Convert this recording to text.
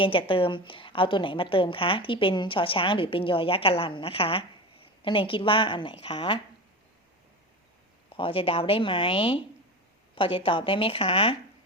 ยนจะเติมเอาตัวไหนมาเติมคะที่เป็นชอช้างหรือเป็นยอยักษ์กะลันนะคะ นักเรียนคิดว่าอันไหนคะ พอจะเดาได้ไหม พอจะตอบได้ไหมคะ?